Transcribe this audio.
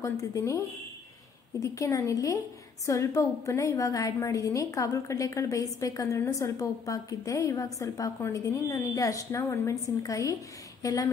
ಹಾಕೊತಿದ್ದೀನಿ. ಇದಕ್ಕೆ ನಾನಿಲ್ಲಿ ಸ್ವಲ್ಪ ಉಪ್ಪನ್ನ ಇವಾಗ ಆ್ಯಡ್ ಮಾಡಿದ್ದೀನಿ. ಕಾಬೂಲ್ ಕಡಲೆಕಾಳು ಬೇಯಿಸ್ಬೇಕಂದ್ರೂ ಸ್ವಲ್ಪ ಉಪ್ಪು ಹಾಕಿದ್ದೆ, ಇವಾಗ ಸ್ವಲ್ಪ ಹಾಕ್ಕೊಂಡಿದ್ದೀನಿ. ನಾನಿಲ್ಲಿ ಅರಿಶಿನ, ಒಣಮೆಣ್ಸಿನ್ಕಾಯಿ ಎಲ್ಲ.